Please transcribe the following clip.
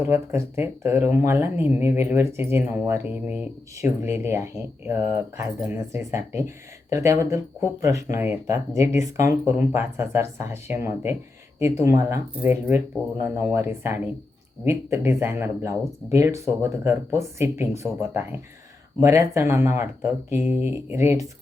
सुरुवात करते. तर मला नेहमी वेल्वेटची जी नऊवारी मी शिवलेली आहे खास धनश्रीसाठी, तर त्याबद्दल खूप प्रश्न येतात. जे डिस्काउंट करून 5600मध्ये ती तुम्हाला वेल्वेट पूर्ण नऊवारी साडी with designer blouse, बेल्टसोबत, घरपोच शिपिंगसोबत आहे. बऱ्याच जणांना वाटतं की रेट्स.